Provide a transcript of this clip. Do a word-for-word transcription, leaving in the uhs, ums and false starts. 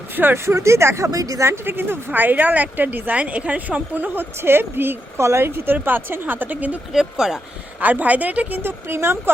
শুরুতেই দেখাবো এই ডিজাইনটা, কিন্তু ভাইরাল একটা ডিজাইন। এখানে সম্পূর্ণ হচ্ছে ভি কলারের ভিতরে পাচ্ছেন, হাতাটা কিন্তু ক্রেপ করা। আর ভাইদের এটা কিন্তু প্রিমিয়াম।